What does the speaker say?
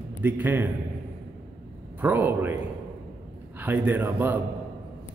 Deccan, probably Hyderabad.